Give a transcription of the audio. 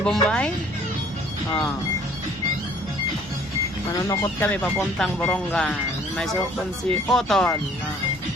Bombay? Ah. Manunukot kami papuntang Borongan. May suokon si Otol. Ah.